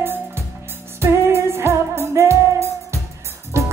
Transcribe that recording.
Space happening.